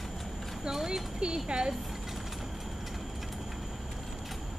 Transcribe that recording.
Don't leave pea heads.